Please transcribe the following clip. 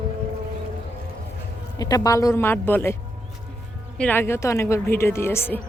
এটা বালুর মাঠ বলে, এর আগেও তো অনেকবার ভিডিও দিয়েছি।